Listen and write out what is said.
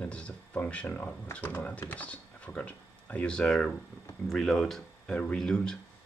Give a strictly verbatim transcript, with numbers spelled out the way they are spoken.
That is the function. Oh, it works with non-empty lists. I forgot. I use a reload, a reload.